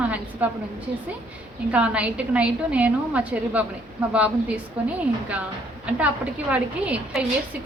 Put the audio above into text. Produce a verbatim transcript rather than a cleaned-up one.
మా హన్సి పాపను ఉంచేసి ఇంకా నైట్కి నైట్ నేను మా చెర్రి బాబుని, మా బాబుని తీసుకొని, ఇంకా అంటే అప్పటికి వాడికి five years six.